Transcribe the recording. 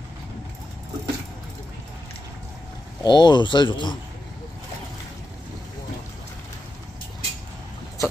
어우, 사이즈 좋다.